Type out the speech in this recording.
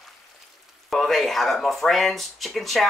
Well, there you have it, my friends. Chicken chow.